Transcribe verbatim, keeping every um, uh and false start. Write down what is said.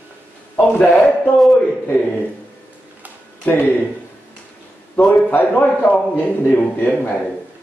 Ông để tôi thì thì tôi phải nói cho ông những điều kiện này.